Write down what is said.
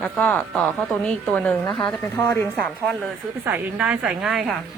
แล้วก็ต่อเข้าตัวนี้อีกตัวหนึ่งนะคะ จะเป็นท่อเรียง3ท่อนเลย ซื้อไปใส่เองได้ใส่ง่ายค่ะ